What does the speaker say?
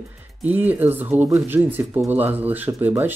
І з голубих джинсів повилазили шипи, бачите?